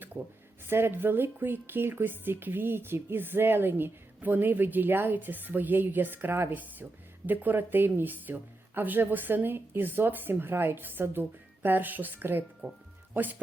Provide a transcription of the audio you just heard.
Серед великої кількості квітів і зелені вони виділяються своєю яскравістю, декоративністю, а вже восени і зовсім грають в саду першу скрипку. Ось.